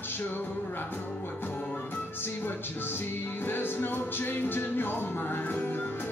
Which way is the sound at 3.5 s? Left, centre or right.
Left.